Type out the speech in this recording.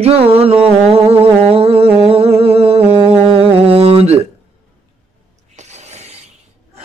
جنود.